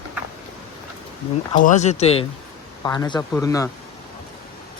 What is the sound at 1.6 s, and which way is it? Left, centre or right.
Speech, left.